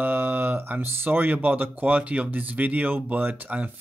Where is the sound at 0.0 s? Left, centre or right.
Right.